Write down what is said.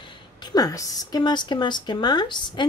¿Qué más? ¿Qué más? ¿Qué más? ¿Qué más?